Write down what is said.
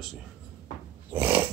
See.